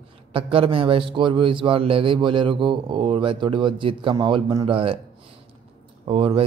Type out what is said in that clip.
टक्कर में है भाई। स्कॉर्पियो इस बार ले गई बोलेरो को और भाई थोड़ी बहुत जीत का माहौल बन रहा है। और भाई।